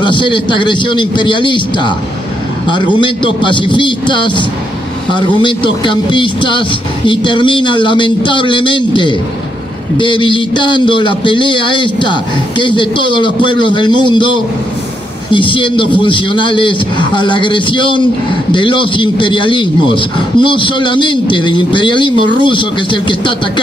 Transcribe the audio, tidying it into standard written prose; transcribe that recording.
Hacer esta agresión imperialista. Argumentos pacifistas, argumentos campistas, y terminan lamentablemente debilitando la pelea esta que es de todos los pueblos del mundo y siendo funcionales a la agresión de los imperialismos, no solamente del imperialismo ruso, que es el que está atacando.